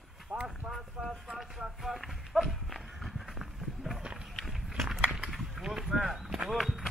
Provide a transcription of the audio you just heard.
Pass, pass, pass, pass, pass, pass. Hop. Good man. Good.